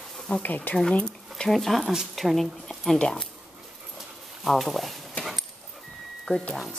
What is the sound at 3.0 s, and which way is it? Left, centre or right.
Speech, centre.